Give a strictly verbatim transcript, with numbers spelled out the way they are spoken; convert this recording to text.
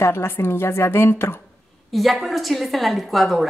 Las semillas de adentro. Y ya con los chiles en la licuadora,